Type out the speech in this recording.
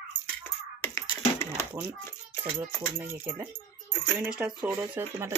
आपण सगळं पूर्ण हे केलं. चवीनुसार थोडंसं तुम्हाला.